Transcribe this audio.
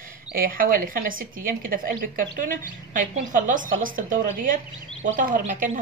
حوالي 5 6 أيام كده في قلب الكرتونه، هيكون خلصت الدورة ديت، واطهر مكانها.